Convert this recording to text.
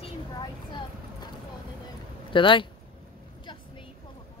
Seem brighter. I thought they do. Do they? Just me, probably.